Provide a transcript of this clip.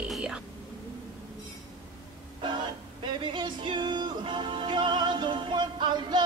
Baby, it's you. You're the one I love.